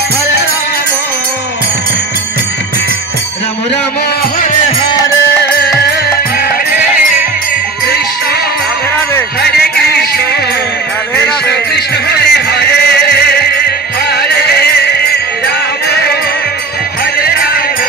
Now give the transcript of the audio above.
Hare Ram Ram Ram Hare Hare. Hare Krishna Hare Krishna Krishna Krishna Hare Hare, Hare Ram Hare Ram.